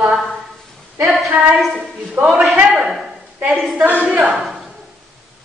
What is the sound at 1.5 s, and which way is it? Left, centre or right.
A woman's voice, centre.